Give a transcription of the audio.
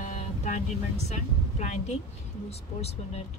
Planting planting loose pots.